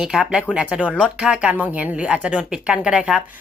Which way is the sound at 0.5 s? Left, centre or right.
Right.